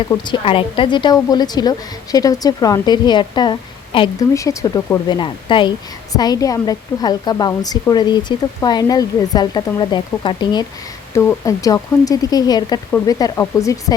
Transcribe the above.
করছি। আর একটা যেটা ও বলেছিল সেটা হচ্ছে ফ্রন্টের হেয়ারটা একদমই সে ছোট করবে না, তাই সাইডে আমরা একটু হালকা বাউন্সি করে দিয়েছি। তো ফাইনাল রেজাল্টটা তোমরা দেখো কাটিংয়ের। তো যখন যেদিকে হেয়ার কাট করবে তার অপোজিট।